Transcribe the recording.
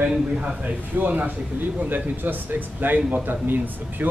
When we have a pure Nash equilibrium, let me just explain what that means. A pure